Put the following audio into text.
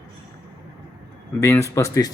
Beans 35.